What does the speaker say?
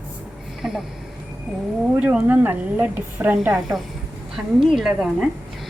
കണ്ടോ, ഓരോന്നും നല്ല ഡിഫറെന്റ് ആട്ടോ, ഭംഗിയുള്ളതാണ്.